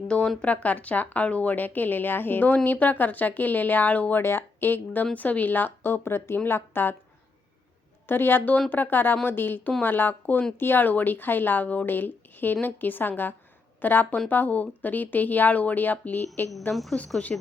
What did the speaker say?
दोन प्रकारच्या अळूवड्या केलेल्या आहेत. दोन्ही प्रकारच्या केलेल्या अळूवड्या एकदम चवीला अप्रतिम लागतात. तर या दोन प्रकारामधील तुम्हाला कोणती अळूवडी खायला आवडेल हे नक्की सांगा. तर आपण पाहू, तर इथे ही अळूवडी आपली एकदम खुसखुशीत.